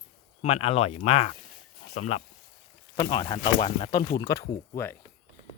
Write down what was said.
มันอร่อยมาก สำหรับ ต้นอ่อนทานตะวันนะต้นทุนก็ถูกด้วย